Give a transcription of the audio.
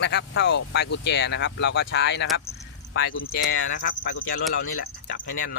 นะครับ เท่าปลายกุญแจนะครับ เราก็ใช้นะครับ ปลายกุญแจนะครับปลายกุญแจรถเรานี่แหละจับให้แน่นหน่อย